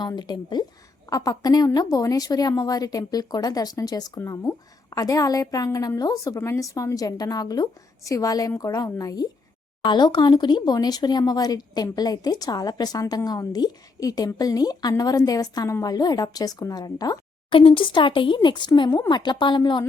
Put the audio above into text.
ఉంది టెంపుల్. ఆ పక్కనే ఉన్న భువనేశ్వరి అమ్మవారి టెంపుల్ కూడా దర్శనం చేసుకున్నాము. అదే ఆలయ ప్రాంగణంలో సుబ్రహ్మణ్య స్వామి జంట నాగులు, శివాలయం కూడా ఉన్నాయి. కాలువ కానుకుని భువనేశ్వరి అమ్మవారి టెంపుల్ అయితే చాలా ప్రశాంతంగా ఉంది. ఈ టెంపుల్ని అన్నవరం దేవస్థానం వాళ్ళు అడాప్ట్ చేసుకున్నారంట. అక్కడి నుంచి స్టార్ట్ అయ్యి నెక్స్ట్ మేము మట్లపాలెంలో ఉన్న